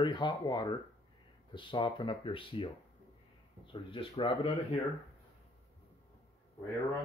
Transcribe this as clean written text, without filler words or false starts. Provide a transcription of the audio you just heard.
Very hot water to soften up your seal. So you just grab it out of here, lay her on.